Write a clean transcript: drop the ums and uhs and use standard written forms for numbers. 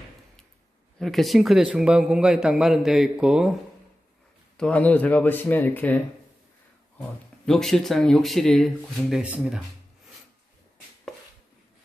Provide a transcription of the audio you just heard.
이렇게 싱크대 중방 공간이 딱 마련되어 있고, 또 안으로 들어가 보시면 이렇게 욕실이 구성되어 있습니다.